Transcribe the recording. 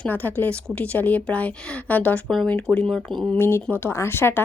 না থাকলে স্কুটি চালিয়ে প্রায় 10-15 মিনিট 20 মিনিট মতো আসাটা।